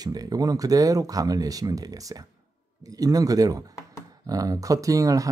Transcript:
돼요. 요거는 그대로 강을 내시면 되겠어요. 있는 그대로 커팅을.